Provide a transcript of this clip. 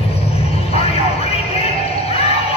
Are y'all ready, kids?